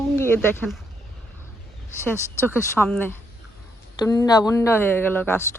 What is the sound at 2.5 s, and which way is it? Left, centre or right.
Speech, centre.